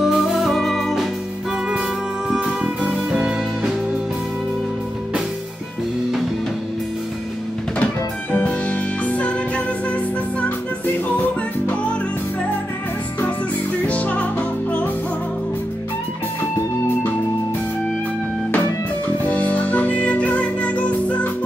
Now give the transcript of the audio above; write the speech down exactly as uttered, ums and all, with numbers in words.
Sada kada zvezda sam da si uvek pored mene, skroz se stišava. Znam da nije kraj nego samo.